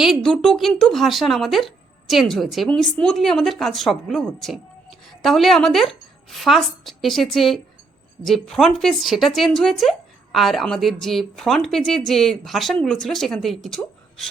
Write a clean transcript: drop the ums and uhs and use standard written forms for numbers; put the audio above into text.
এই দুটো কিন্তু ভার্সান আমাদের চেঞ্জ হয়েছে এবং স্মুথলি আমাদের কাজ সবগুলো হচ্ছে। তাহলে আমাদের ফার্স্ট এসেছে যে ফ্রন্ট পেজ, সেটা চেঞ্জ হয়েছে, আর আমাদের যে ফ্রন্ট পেজে যে ভার্সানগুলো ছিল সেখান থেকে কিছু।